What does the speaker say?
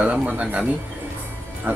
Dalam menangani.